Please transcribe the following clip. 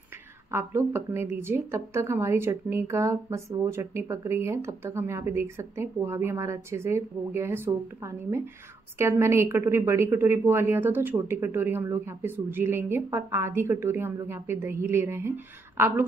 आप लोग पकने दीजिए। तब तक हमारी चटनी का बस वो चटनी पक रही है, तब तक हम यहाँ पे देख सकते हैं पोहा भी हमारा अच्छे से हो गया है सोक्ड पानी में। उसके बाद मैंने एक कटोरी बड़ी कटोरी पोहा लिया था, तो छोटी कटोरी हम लोग यहाँ पे सूजी लेंगे और आधी कटोरी हम लोग यहाँ पे दही ले रहे हैं। आप लोग।